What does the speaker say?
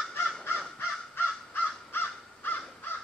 (no speech)